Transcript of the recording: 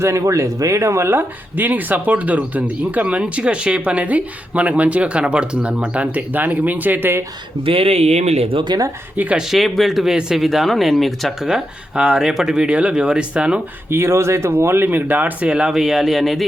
అని కూడా లేదు. వేయడం వల్ల దీనికి సపోర్ట్ దొరుకుతుంది, ఇంకా మంచిగా షేప్ అనేది మనకు మంచిగా కనబడుతుంది అనమాట. అంతే, దానికి మించి అయితే వేరే ఏమీ లేదు. ఓకేనా? ఇక షేప్ బెల్ట్ వేసే విధానం నేను మీకు చక్కగా రేపటి వీడియోలో వివరిస్తాను. ఈ రోజైతే ఓన్లీ మీకు డాట్స్ ఎలా వేయాలి అనేది.